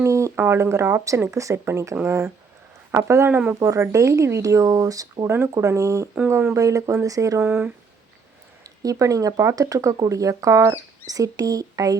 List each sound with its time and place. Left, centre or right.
0.0 s speech: right
3.2 s speech: right
3.6 s speech: right
5.3 s speech: right
7.4 s speech: right
8.6 s speech: right